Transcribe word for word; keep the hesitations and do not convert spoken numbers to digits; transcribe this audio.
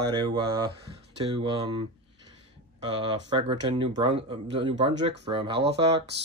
To uh, to um, uh, Fredericton, New, Brun- New Brunswick from Halifax.